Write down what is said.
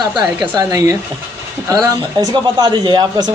आता है, कैसा नहीं है। अगर हम इसको बता दीजिए आपको।